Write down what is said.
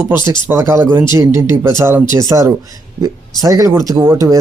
Super 6 పథకాల గురించి ఇంటింటికి ప్రచారం చేశారు. సైకిల్ గుర్తుకు ఓటు.